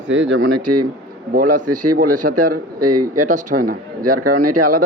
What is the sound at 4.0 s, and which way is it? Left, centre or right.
Speech, right.